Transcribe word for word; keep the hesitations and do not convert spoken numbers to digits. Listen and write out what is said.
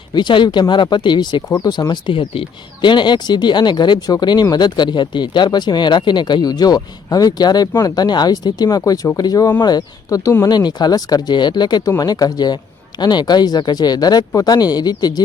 વિચાર્યું કે મારા પતિ વિશે ખોટું સમજતી હતી. તેણે એક સીધી અને ગરીબ છોકરીની મદદ કરી હતી. ત્યાર પછી મેં રાખીને કહ્યું, જો હવે ક્યારેય પણ તને આવી સ્થિતિમાં કોઈ છોકરી જોવા મળે તો તું મને નિખાલસ કરજે, એટલે કે તું મને કહેજે. અને કહી શકે છે, દરેક પોતાની રીતે.